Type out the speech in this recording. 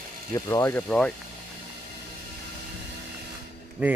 เรียบร้อยเรียบร้อย นี่